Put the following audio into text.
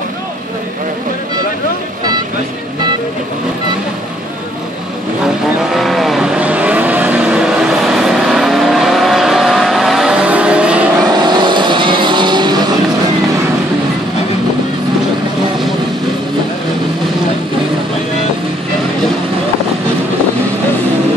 (no speech)